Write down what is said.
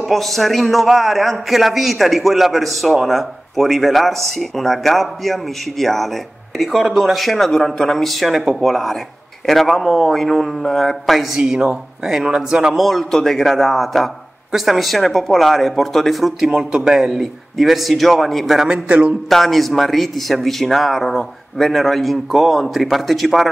Possa rinnovare anche la vita di quella persona, può rivelarsi una gabbia micidiale. Ricordo una scena durante una missione popolare. Eravamo in un paesino, in una zona molto degradata. Questa missione popolare portò dei frutti molto belli. Diversi giovani veramente lontani e smarriti si avvicinarono, vennero agli incontri, parteciparono.